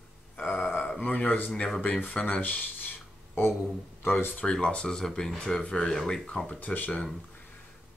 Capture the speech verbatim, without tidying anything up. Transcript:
Uh, Munhoz never been finished. All those three losses have been to very elite competition.